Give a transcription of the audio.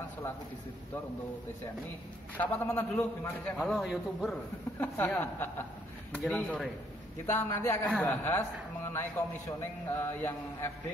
Selaku distributor untuk TCMI. Sapa teman-teman dulu, gimana sih? Halo YouTuber, siap menjelang sore. Kita nanti akan bahas mengenai commissioning yang FD.